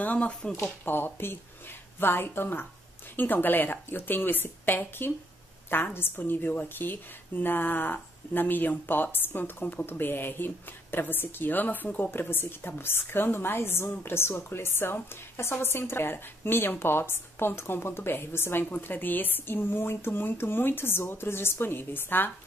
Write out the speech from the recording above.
Ama Funko Pop vai amar. Então, galera, eu tenho esse pack, tá? Disponível aqui na miriampops.com.br. Para você que ama Funko, para você que tá buscando mais um para sua coleção, é só você entrar miriampops.com.br. Você vai encontrar esse e muito, muito, muitos outros disponíveis, tá?